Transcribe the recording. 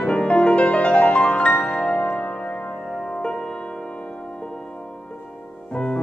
(no speech)